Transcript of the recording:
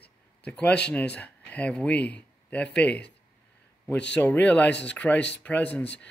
The question is, have we that faith which so realizes Christ's presence